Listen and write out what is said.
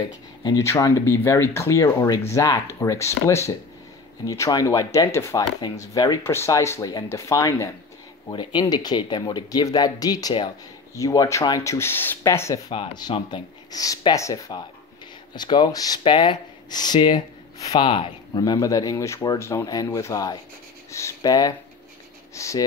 And you're trying to be very clear or exact or explicit, and you're trying to identify things very precisely and define them, or to indicate them, or to give that detail, you are trying to specify something. Specify. Let's go. Specify. Remember that English words don't end with I. Specify.